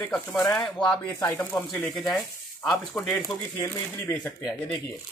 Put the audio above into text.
Customer हैं वो आप इस आइटम को हमसे लेके जाएं, आप इसको 150 की सेल में इजीली बेच सकते हैं। ये देखिए।